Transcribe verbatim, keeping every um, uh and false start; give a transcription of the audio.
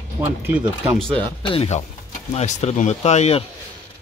One clip that comes there, but anyhow, nice tread on the tire.